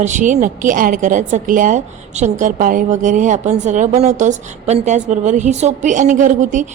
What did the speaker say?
वर्षी नक्की ॲड करा. चकल्या, शंकरपाळे वगैरे हे आपण सगळं बनवतोच, पण त्याचबरोबर ही सोपी आणि घरगुती.